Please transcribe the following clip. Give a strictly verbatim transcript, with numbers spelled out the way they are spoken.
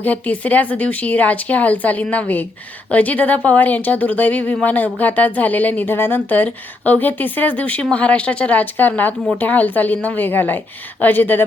अवघ्या तिसऱ्याच दिवशी राजकीय हालचालींना वेग. अजितदादा पवार यांच्या दुर्दैवी विमान अपघातात झालेल्या निधनानंतर अवघ्या तिसऱ्याच दिवशी महाराष्ट्राच्या राजकारणात मोठ्या हालचालींना वेग आलाय. अजितदादा.